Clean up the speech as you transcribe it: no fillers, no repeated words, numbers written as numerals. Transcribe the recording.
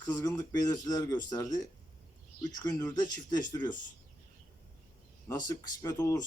Kızgınlık belirtileri gösterdi. 3 gündür de çiftleştiriyoruz. Nasip kısmet olursa.